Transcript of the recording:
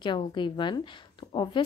क्या हो गई 1। तो ऑब्वियस।